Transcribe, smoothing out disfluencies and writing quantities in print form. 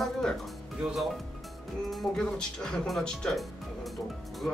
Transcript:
ぐらいか。餃子は？うん、もう餃子もちっちゃい、こんなちっちゃい、もうほんと具。